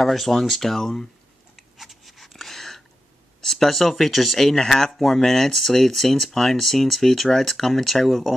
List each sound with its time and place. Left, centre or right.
0.0 s speech: centre
1.8 s a sound: centre
3.3 s speech: centre